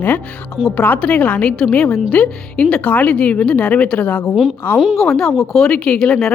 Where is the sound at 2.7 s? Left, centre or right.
Left.